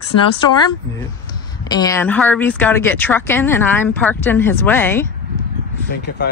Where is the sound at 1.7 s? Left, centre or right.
Centre.